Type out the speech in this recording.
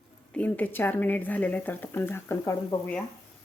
3 ते 4 मिनिट झालेले आहे, तर आपण झाकण काढून बघूया.